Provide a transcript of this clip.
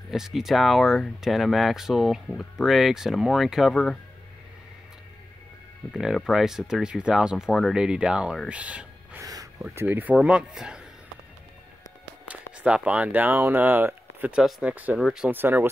Isky tower, tandem axle with brakes and a mooring cover. Looking at a price of $33,480 or $284 a month. Stop on down Vetesnik's in Richland Center,